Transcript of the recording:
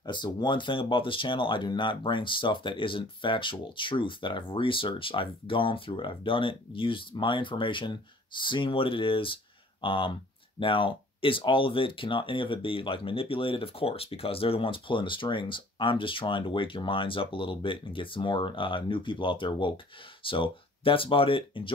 That's the one thing about this channel. I do not bring stuff that isn't factual, truth, that I've researched, I've gone through it, I've done it, used my information, seen what it is. Now, is all of it, cannot any of it be like manipulated? Of course, because they're the ones pulling the strings. I'm just trying to wake your minds up a little bit and get some more new people out there woke. So that's about it. Enjoy.